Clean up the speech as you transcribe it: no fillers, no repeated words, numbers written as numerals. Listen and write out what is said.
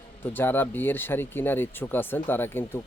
তো যারা বিয়ের শাড়ি কেনার ইচ্ছুক আছেন তারা কিন্তু